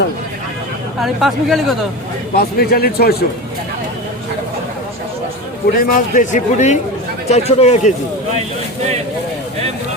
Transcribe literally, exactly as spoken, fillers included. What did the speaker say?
আর এই পাঁচ মিশালি কত? পাঁচ মিশালি ছয়শো। পুঁটি মাছ দেশি পুঁটি চারশো টাকা কেজি।